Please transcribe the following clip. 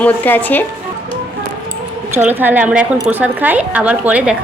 মধ্যে আছে। চলো তাহলে আমরা এখন প্রসাদ খাই, আবার পরে দেখা।